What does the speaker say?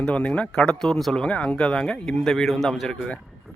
வந்தீங்கன்னா கடத்தூர்னு சொல்லுவாங்க. அங்கே தாங்க இந்த வீடு வந்து அமைஞ்சிருக்குது.